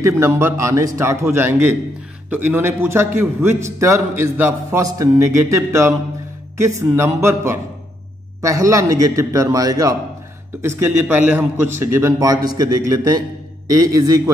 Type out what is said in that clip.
Number आने start हो जाएंगे। तो इन्होंने पूछा कि which term is the first negative term, किस नंबर पर पहला नेगेटिव टर्म आएगा। तो इसके लिए पहले हम कुछ गिवन पार्ट इसके देख लेते हैं। A is equal